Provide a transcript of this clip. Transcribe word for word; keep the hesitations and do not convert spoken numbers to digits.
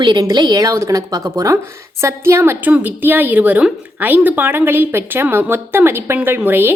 ரெண்டுல ஏழாவது கணக்கு பார்க்க போகிறோம். சத்யா மற்றும் வித்யா இருவரும் ஐந்து பாடங்களில் பெற்ற ம- மொத்த மதிப்பெண்கள் முறையே.